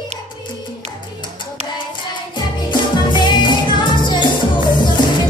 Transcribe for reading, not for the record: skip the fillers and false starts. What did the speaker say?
Happy, happy, want wij zijn happy, kom maar mee als het voelt.